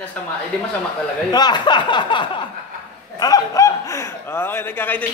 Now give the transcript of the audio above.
Masama, hindi masama talaga yun. Okay, nagkakaintindihan.